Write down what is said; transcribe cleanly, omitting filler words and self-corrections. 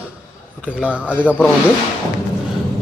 ஓகேங்களா? அதுக்கப்புறம் வந்து.